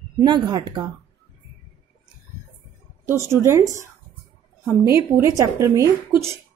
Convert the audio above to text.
न घाट का। तो स्टूडेंट्स, हमने पूरे चैप्टर में कुछ